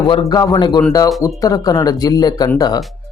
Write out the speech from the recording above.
ವರ್ಗಾವಣೆಗೊಂಡ ಉತ್ತರ ಕನ್ನಡ ಜಿಲ್ಲೆ ಕಂಡ.